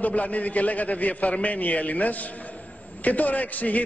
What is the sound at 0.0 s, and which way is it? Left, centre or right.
A man's voice, left.